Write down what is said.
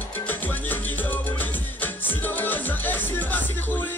Wanyigira obuliri sirowooza esimba sikuli.